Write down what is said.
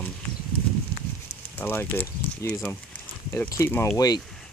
I like to use them. It'll keep my weight.